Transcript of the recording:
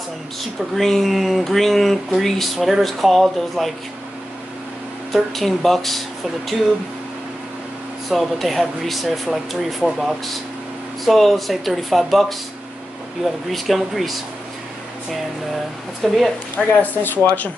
Some super green grease, whatever it's called. It was like 13 bucks for the tube. So, but they have grease there for like 3 or 4 bucks. So say 35 bucks, you have a grease gun with grease. And that's gonna be it. Alright guys, thanks for watching.